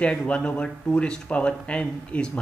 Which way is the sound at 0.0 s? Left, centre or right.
Centre.